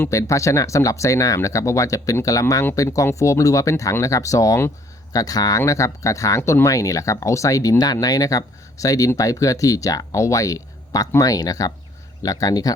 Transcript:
เป็นภาชนะสำหรับใส่น้ำนะครับบ่ว่าจะเป็นกะละมังเป็นกองโฟมหรือว่าเป็นถังนะครับสองกระถางนะครับกระถางต้นไม้นี่แหละครับเอาใส่ดินด้านในนะครับใส่ดินไปเพื่อที่จะเอาไว้ปักไม้นะครับ แล้วการนี้ครับ